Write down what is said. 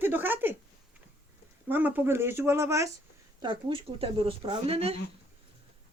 Ти до хати? Мама повилизувала вас. Так, вузько у тебе розправлене.